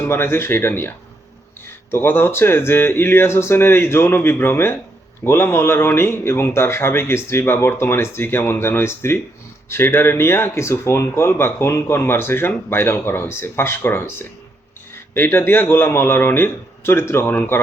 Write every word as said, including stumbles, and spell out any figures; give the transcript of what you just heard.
বানাইছে সেইটা নিয়ে। তো কথা হচ্ছে যে ইলিয়াস হোসেনের এই যৌন বিভ্রমে গোলাম মাওলা রনি এবং তার সাবেক স্ত্রী বা বর্তমান স্ত্রী, কেমন যেন স্ত্রী, সেইটারে নিয়ে কিছু ফোন কল বা phone conversation viral করা হয়েছে, ফাঁস করা হয়েছে। এইটা দিয়া গোলাম মাওলা রনির চরিত্র হনন করা।